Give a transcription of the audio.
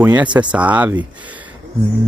Conhece essa ave?